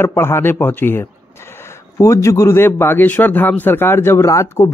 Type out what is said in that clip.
पढ़ाने पहुंची है। पूज्य गुरुदेव बागेश्वर धाम सरकार जब रात को।